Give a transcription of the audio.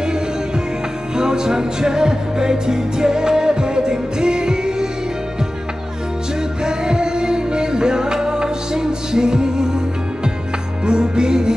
好长却被体贴，被顶替，只陪你聊心情，不必你。